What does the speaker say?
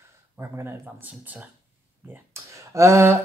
Where am I going to advance them to? Yeah.